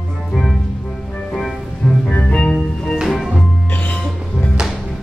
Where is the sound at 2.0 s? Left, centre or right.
Left.